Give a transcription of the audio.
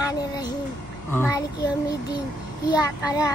الرحیم۔ مالک یوم الدین۔ ایاک۔